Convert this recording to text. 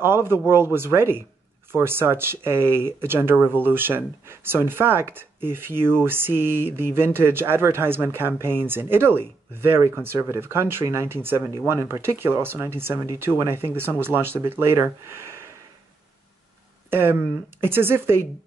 All of the world was ready for such a gender revolution. So in fact, if you see the vintage advertisement campaigns in Italy, very conservative country, 1971 in particular, also 1972, when I think this one was launched a bit later, it's as if they